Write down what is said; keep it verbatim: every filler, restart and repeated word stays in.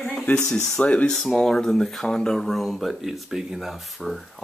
This is slightly smaller than the condo room, but it's big enough for